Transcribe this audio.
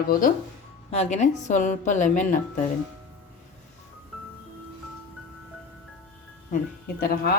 ಮಾಡ್ಬೋದು. ಹಾಗೆಯೇ ಸ್ವಲ್ಪ ಲೆಮನ್ ಹಾಕ್ತಾಯಿದ್ದೀನಿ ನೋಡಿ ಈ ತರಹ.